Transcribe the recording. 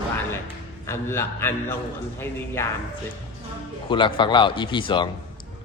ว่าอะไรอันละอันลองอันให้นิยามสิ คู่รักฝั่งลาว EP 2